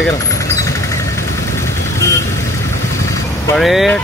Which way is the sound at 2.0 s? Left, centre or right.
Left.